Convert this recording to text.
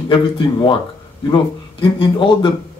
Everything work. In all the